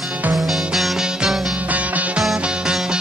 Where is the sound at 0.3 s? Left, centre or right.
Centre.